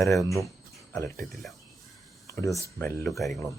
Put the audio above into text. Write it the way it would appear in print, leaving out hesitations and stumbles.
വേറെ ഒന്നും അലട്ടിയിട്ടില്ല, ഒരു സ്മെല്ലും കാര്യങ്ങളൊന്നും.